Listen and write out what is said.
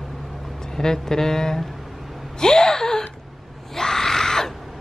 てれてれ。